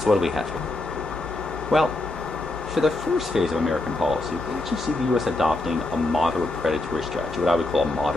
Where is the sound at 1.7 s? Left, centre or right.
Centre.